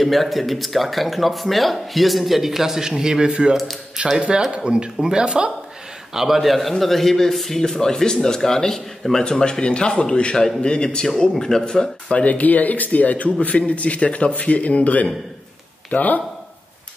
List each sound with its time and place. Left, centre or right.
0.0 s speech: centre; by 5.5 s right
6.1 s a man's voice: centre; by 11.1 s left
11.1 s a man's voice: centre
12.3 s a man's voice: left